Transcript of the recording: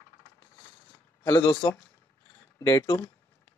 Hello दोस्तों, day 2।